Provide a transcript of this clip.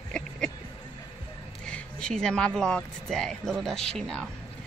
She's in my vlog today. Little does she know.